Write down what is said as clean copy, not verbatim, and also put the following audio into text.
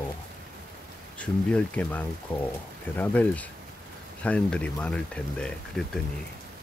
준비할 게 많고 별의별 사연들이 많을 텐데 그랬더니.